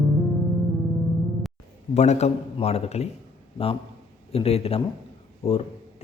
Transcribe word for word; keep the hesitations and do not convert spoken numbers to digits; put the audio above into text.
வணக்கம் மாணவர்களே, நாம் இன்றைய தினமும் ஓர்.